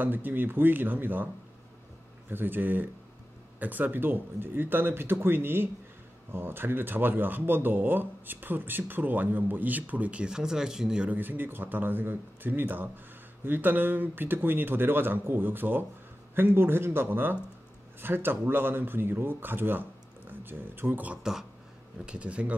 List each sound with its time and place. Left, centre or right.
0.0 s speech: right; by 11.1 s centre
11.1 s speech: right
21.1 s speech: centre